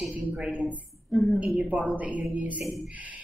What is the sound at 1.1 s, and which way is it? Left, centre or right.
Speech, centre.